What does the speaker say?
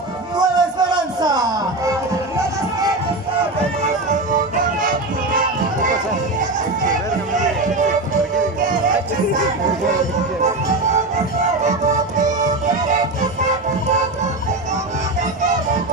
Nueva Esperanza.